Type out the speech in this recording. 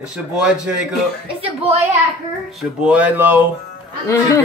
It's your boy Jacob. It's your boy Hacker. It's your boy Lo. It's your